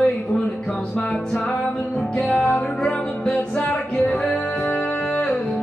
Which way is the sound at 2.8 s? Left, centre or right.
Centre.